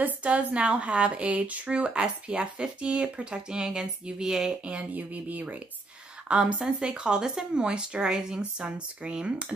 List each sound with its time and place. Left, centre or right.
0.0 s speech: right; by 4.6 s centre
4.9 s speech: right
6.2 s speech: right